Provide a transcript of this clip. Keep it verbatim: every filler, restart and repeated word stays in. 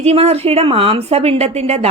മഹർഷിയുടെ മാംസപിണ്ഡത്തിന്റെ.